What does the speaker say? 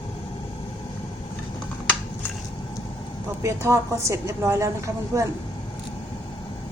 ปอเปี๊ยะทอดก็เสร็จเรียบร้อยแล้วนะคะเพื่อนๆ